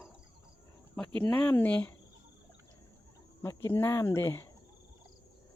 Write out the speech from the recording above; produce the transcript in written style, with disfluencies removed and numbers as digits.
มากินน้ำนี่ มากินน้ำดิ